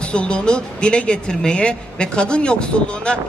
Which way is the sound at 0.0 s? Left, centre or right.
Left.